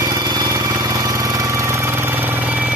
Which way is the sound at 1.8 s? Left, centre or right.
Right.